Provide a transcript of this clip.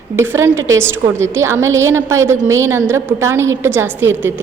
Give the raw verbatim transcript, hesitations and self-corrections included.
Different taste ಕೊಡ್ತೈತಿ. ಆಮೇಲೆ ಏನಪ್ಪ ಇದಕ್ಕೆ ಮೇನ್ ಅಂದ್ರೆ ಪುಟಾಣಿ ಹಿಟ್ಟು ಜಾಸ್ತಿ ಇರ್ತೈತಿ.